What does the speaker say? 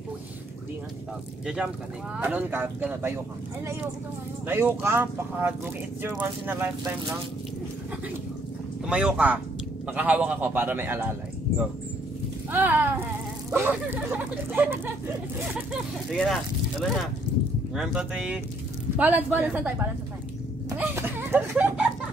Hindi nga, stop. Jajump ka, Nick. Talon ka, gano'n, tayo ka. Ay, layo ko tumayo. Tayo ka, pakahadlok. It's your once in a lifetime lang. Tumayo ka. Nakahawak ako para may alalay. Go. Ah! Sige na, talon na. 1, 2, 3. Balance, balance na tayo, balance na tayo.